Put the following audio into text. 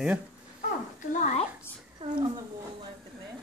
Yeah. Oh, the lights. On the wall over there.